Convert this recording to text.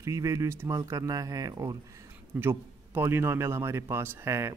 3 value इस्तेमाल करना है और जो पॉलिनोमियल हमारे पास है।